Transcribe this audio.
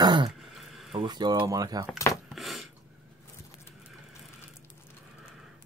Augusti Monica.